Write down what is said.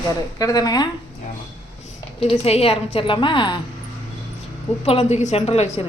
Correct தானேங்க? ஆமாம். இது செய்ய ஆரம்பிச்சிடலாமா? உப்பெல்லாம் தூக்கி சென்டரில் வச்சுருங்க.